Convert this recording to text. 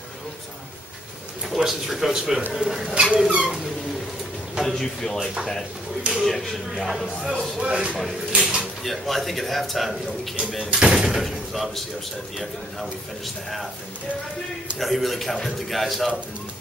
Questions for Coach Spooner? How did you feel like that ejection galvanized that part of your team? Yeah, well, I think at halftime, we came in and Coach Spurgeon was obviously upset at the effort and how we finished the half. And, he really kind of lit the guys up. And,